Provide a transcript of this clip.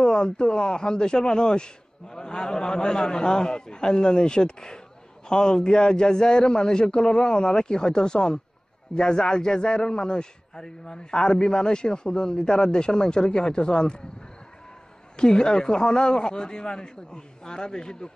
Hon decór manúic? Há, ننشدك. Hon, Jazairor manúic ókkolore onora ki hoitó son? Al Jazairor manúic. Arbi manúic. Arbi manúic hudun, ítara decór maincóre ki hoitó son? Ki, hona? Saudi manúic hoitó. Añára beci duk.